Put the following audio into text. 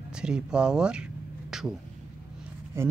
3 power 2.